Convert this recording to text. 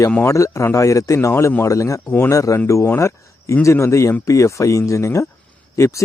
Model 2004 மாடலுங்க. Owner 2 owner. Engine வந்து MPFI இன்ஜினுங்க. FC.